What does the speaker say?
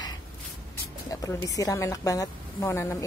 Nggak perlu disiram, enak banget mau nanam.